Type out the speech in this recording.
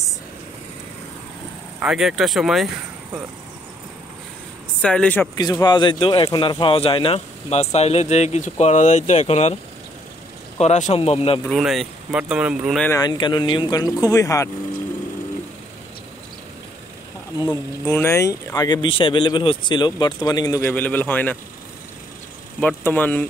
আগে একটা সময় চাইলে সব কিছু পাওয়া যাইতো, এখন আর পাওয়া যায় না। বা চাইলে যে কিছু করা যাইতো, এখন আর করা সম্ভব না ব্রুনাই। বর্তমানে ব্রুনাইয়ের আইন কানুন নিয়ম কানুন খুবই হার্ড। ব্রুনাই আগে ভিসা অ্যাভেলেবেল হচ্ছিল, বর্তমানে কিন্তু অ্যাভেলেবেল হয় না। বর্তমান।